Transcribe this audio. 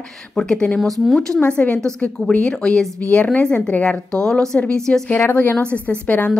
porque tenemos muchos más eventos que cubrir. Hoy es viernes de entregar todos los servicios. Gerardo ya nos está esperando.